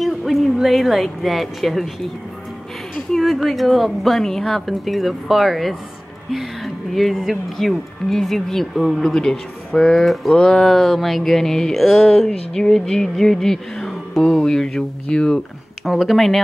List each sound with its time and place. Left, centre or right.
0.0 s a woman's voice: centre
3.1 s speech: centre
10.3 s speech: centre
10.6 s speech: centre
15.8 s speech: centre